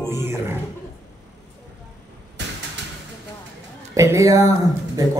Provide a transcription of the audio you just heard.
Huir. Pelea de